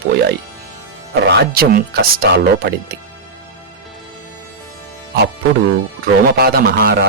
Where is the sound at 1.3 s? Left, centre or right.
Right.